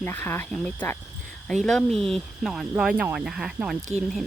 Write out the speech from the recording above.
นะคะ ยังไม่จัด อันนี้เริ่มมีหนอนรอยหนอนนะคะ หนอนกินเห็น